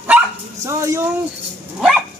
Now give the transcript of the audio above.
So yung